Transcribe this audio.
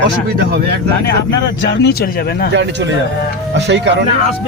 অসুবিধা হবে, মানে আপনারা জার্নি চলে যাবে না, জার্নি চলে যাবে। আর সেই কারণে। আসবে।